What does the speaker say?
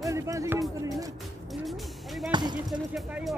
Libasin yung kanina. Ayun o. Libasin, tayo.